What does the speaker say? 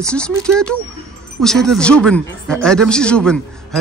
شنو سميتو هادو؟ واش هذا الجبن؟ هذا ماشي جبن.